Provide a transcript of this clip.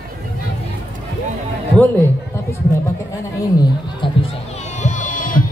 Boleh, tapi sebenarnya pakai enak ini nggak bisa.